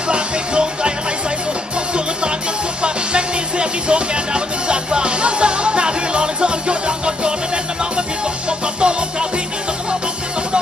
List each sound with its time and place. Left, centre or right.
0.1 s music: right